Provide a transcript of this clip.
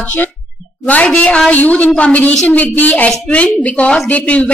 Why they are used in combination with the aspirin? Because they prevent